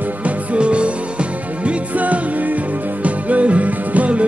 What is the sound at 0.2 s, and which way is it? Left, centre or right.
Music, right.